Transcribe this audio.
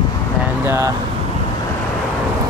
And